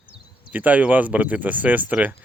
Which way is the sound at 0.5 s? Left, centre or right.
Right.